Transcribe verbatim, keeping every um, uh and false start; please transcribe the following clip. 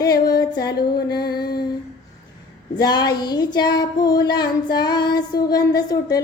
देव चालून. जाईच्या फुलांचा सुगंध सुटला.